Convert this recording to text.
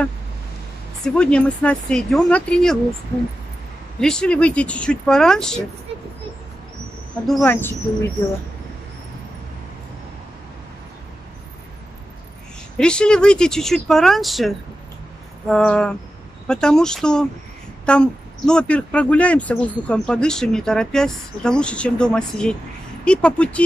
Сегодня мы с Настей идем на тренировку. Решили выйти чуть-чуть пораньше. Одуванчики увидела. Решили выйти чуть-чуть пораньше, потому что там, ну, во-первых, прогуляемся, воздухом подышим, не торопясь. Это лучше, чем дома сидеть. И по пути.